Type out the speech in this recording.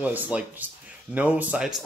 Was like just no sights.